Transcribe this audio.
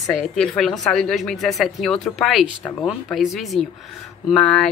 Ele foi lançado em 2017 em outro país, tá bom? No país vizinho. Mas